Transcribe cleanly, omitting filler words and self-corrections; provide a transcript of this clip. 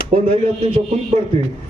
ಒಂದು 5-10 ನಿಮಿಷ ಕುಂತ್ ಬರ್ತೀವಿ.